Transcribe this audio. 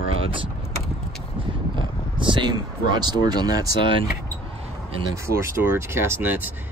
Rods. Same rod storage on that side, and then floor storage, cast nets.